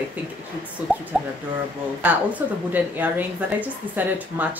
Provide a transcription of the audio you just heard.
I think it looks so cute and adorable. Also the wooden earrings that I just decided to match.